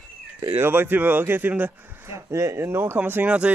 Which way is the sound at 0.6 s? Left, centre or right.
Right.